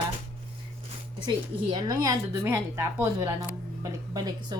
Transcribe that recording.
Kasi ihian lang yan, dudumihan, itapon, wala nang balik-balik. So,